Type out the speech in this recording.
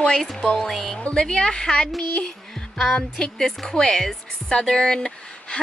Boys bowling. Olivia had me take this quiz, Southern